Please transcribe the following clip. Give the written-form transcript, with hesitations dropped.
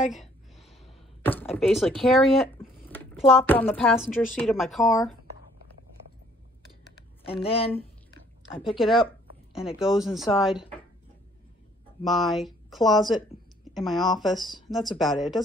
I basically carry it, plop it on the passenger seat of my car, and then I pick it up and it goes inside my closet in my office. And that's about it.